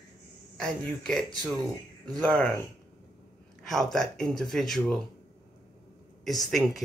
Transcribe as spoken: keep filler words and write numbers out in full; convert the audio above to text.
And you get to learn how that individual is thinking.